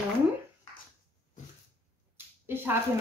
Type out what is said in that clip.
Ich habe hier